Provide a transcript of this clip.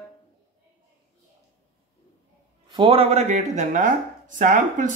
4 ஹவரை greater தென்னா sample.